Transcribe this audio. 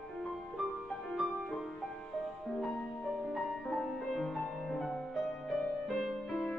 (no speech)